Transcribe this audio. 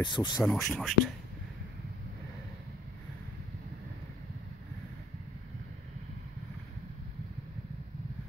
Szusszanost most.